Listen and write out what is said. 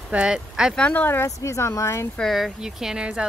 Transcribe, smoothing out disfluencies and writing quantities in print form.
But I found a lot of recipes online for you canners out